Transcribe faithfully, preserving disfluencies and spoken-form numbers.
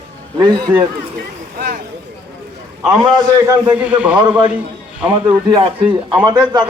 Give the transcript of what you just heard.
Lease দিয়ে দিচ্ছে। আমরা যে এখান থেকে যে ঘর বাড়ি আমাদের উঠে আছি, আমাদের জায়গা।